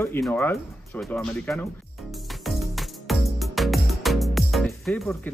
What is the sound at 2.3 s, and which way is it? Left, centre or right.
Music, centre.